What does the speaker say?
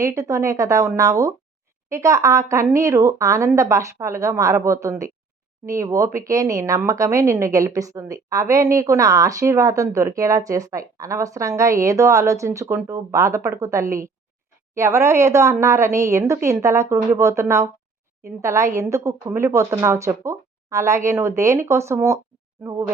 కన్నీటితోనే కదా ఉన్నావు. ఇక ఆ కన్నీరు ఆనంద బాష్పాలుగా మారబోతుంది. నీ ఓపికే, నీ నమ్మకమే నిన్ను గెలిపిస్తుంది. అవే నీకు నా ఆశీర్వాదం దొరికేలా చేస్తాయి. అనవసరంగా ఏదో ఆలోచించుకుంటూ బాధపడకు తల్లి. ఎవరో ఏదో అన్నారని ఎందుకు ఇంతలా కృంగిపోతున్నావు? ఇంతలా ఎందుకు కుమిలిపోతున్నావు చెప్పు. అలాగే నువ్వు దేనికోసము నువ్వు.